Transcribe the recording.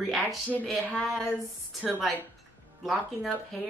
Reaction it has to like locking up hair.